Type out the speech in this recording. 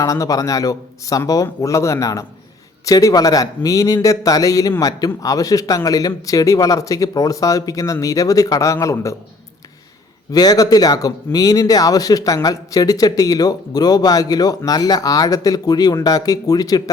ആണെന്ന് പറഞ്ഞാലോ, സംഭവം ഉള്ളത് തന്നെയാണ്. ചെടി വളരാൻ മീനിൻ്റെ തലയിലും മറ്റും അവശിഷ്ടങ്ങളിലും ചെടി വളർച്ചയ്ക്ക് പ്രോത്സാഹിപ്പിക്കുന്ന നിരവധി ഘടകങ്ങളുണ്ട്. വേഗത്തിലാക്കും. മീനിൻ്റെ അവശിഷ്ടങ്ങൾ ചെടിച്ചട്ടിയിലോ ഗ്രോ ബാഗിലോ നല്ല ആഴത്തിൽ കുഴിയുണ്ടാക്കി കുഴിച്ചിട്ട.